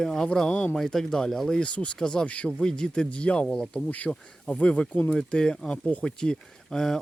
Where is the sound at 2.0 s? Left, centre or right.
Centre.